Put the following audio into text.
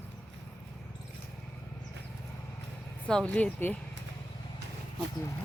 सावली येते आपल्याला.